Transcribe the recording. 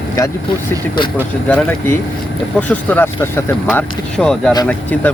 Gazipur city corporation যারা নাকি প্রশস্ত রাস্তার সাথে মার্কেট সহ যারা নাকি চিন্তা।